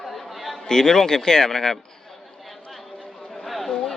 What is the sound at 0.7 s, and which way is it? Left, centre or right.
Speech, centre.